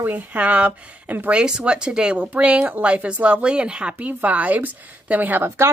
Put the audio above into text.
We have Embrace What Today Will Bring, Life is Lovely, and Happy Vibes. Then we have I've Got